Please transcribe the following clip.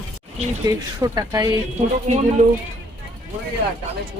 এই 150 টাকায় এই কুর্তিগুলো।